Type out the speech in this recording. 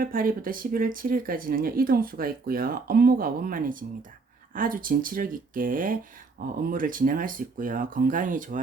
8일부터 11월 7일까지는요. 이동수가 있고요. 업무가 원만해집니다. 아주 진취력 있게 업무를 진행할 수 있고요. 건강이 좋아.